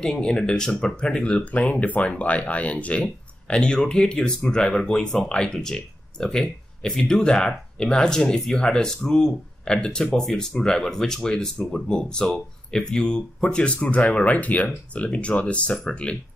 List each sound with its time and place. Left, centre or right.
0.0 s speech: centre